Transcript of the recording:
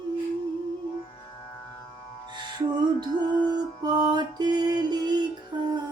শুধু পটে লিখা।